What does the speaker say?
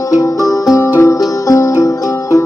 (no speech)